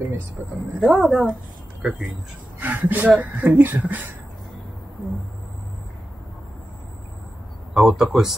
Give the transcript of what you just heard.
Месте потом, наверное. Да. Как видишь. Да. А вот такой.